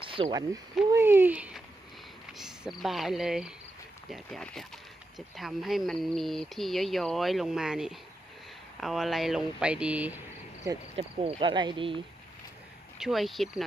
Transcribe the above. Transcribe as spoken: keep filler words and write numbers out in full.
สวนอุ้ย สบายเลย เดี๋ยวเดี๋ยวเดี๋ยวจะทำให้มันมีที่ย้อยๆลงมานี่ เอาอะไรลงไปดี จะจะปลูกอะไรดี ช่วยคิดหน่อย